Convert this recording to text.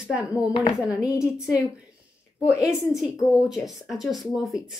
Spent more money than I needed to. But isn't it gorgeous? I just love it.